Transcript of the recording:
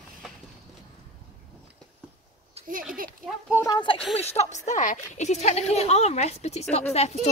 You have a pull down section which stops there. It is technically an armrest, but it stops there for